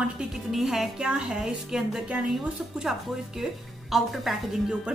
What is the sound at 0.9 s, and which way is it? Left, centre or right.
Speech, right.